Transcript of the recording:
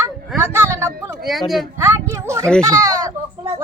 మోకాళ్ళ నొప్పులు. ఈ ఊరి.